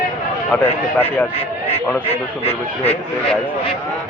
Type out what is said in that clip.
হাটে আজকে পাতিয়াস অনেক সুন্দর সুন্দর বিক্রি হইতেছে গাইস।